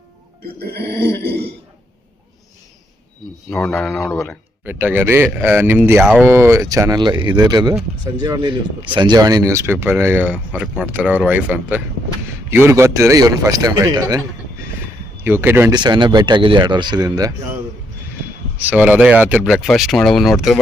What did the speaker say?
ನೋಡೋಣ, ನೋಡ್ಬರ್ರಿ. ಭೇಟಾಗ್ಯಾರಿ. ನಿಮ್ದು ಯಾವ ಚಾನಲ್ ಇದೆ ರೀ ಅದು? Sanjevani news. Sanjevani news paper work ಮಾಡ್ತಾರೆ ಅವ್ರ ವೈಫ್ ಅಂತ. ಇವ್ರು ಗೊತ್ತಿದ್ರೆ ಇವ್ರನ್ನ ಫಸ್ಟ್ ಟೈಮ್ ಭೇಟಿ ಆದೆ. UK 27 ಭೇಟಿ ಆಗಿದ್ದು 2 ವರ್ಷದಿಂದ. ಯಾವುದು? ಸೊ ಅವ್ರು ಅದೇ ಹೇಳ್ತಾರೆ, ಬ್ರೇಕ್ಫಾಸ್ಟ್ ಮಾಡೋ ನೋಡ್ತಾರೆ.